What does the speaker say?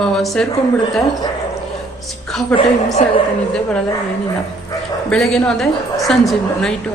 ಸೇರ್ಕೊಂಡ್ಬಿಡುತ್ತೆ. ಸಿಕ್ಕಾಪಟ್ಟೆ ಹಿಂಸೆ ಆಗುತ್ತೆ, ನಿದ್ದೆ ಬರಲ್ಲ, ಏನಿಲ್ಲ. ಬೆಳಗ್ಗೆನೂ ಅದೇ, ಸಂಜೆ ನೈಟು.